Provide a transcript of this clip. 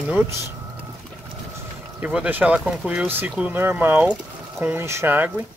Minutos. E vou deixar ela concluir o ciclo normal com um enxágue.